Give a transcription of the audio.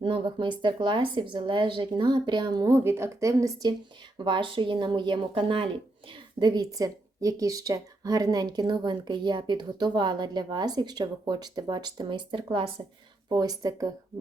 Нових майстер-класів залежить напряму від активності вашої на моєму каналі. Дивіться, які ще гарненькі новинки я підготувала для вас, якщо ви хочете бачити майстер-класи по ось таких.